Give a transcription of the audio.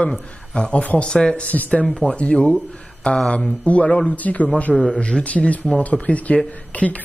En français, systeme.io, ou alors l'outil que moi j'utilise pour mon entreprise qui est.